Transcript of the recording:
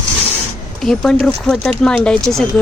हे पण रुखवतात मांडायचे सगळं.